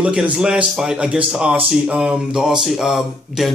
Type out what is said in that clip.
Look at his last fight against the Aussie, Dan.